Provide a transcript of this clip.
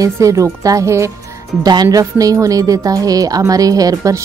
से रोकता है, डैंड्रफ नहीं होने देता है, हमारे हेयर पर।